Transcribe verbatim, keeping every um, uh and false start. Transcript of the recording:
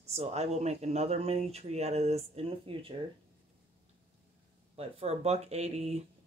So I will make another mini tree out of this in the future. But for a buck eighty,